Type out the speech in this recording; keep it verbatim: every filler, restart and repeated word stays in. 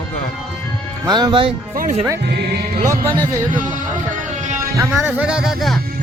માનવભાઈ. કોણ છે ભાઈ? બ્લોગ બને છે યુટ્યુબમાં. આ મારા સગા કાકા.